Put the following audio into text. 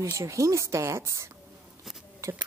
Use your hemostats to